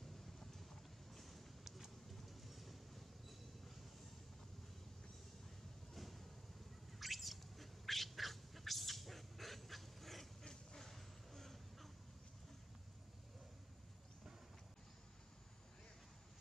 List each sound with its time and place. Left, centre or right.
0.2 s vehicle: centre
2.0 s train: centre
5.9 s a sound: centre
7.0 s bird: centre
10.4 s dog: left
10.8 s a sound: centre